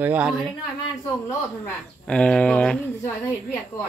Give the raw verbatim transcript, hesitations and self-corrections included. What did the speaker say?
ว่า เล็กน้อยมาส่งโลดเพิ่นว่า เออ มีซอยก็เห็นเวียกก่อน.